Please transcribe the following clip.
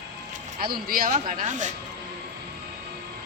આ ઊંધિયું આવા ઘણા અંદર.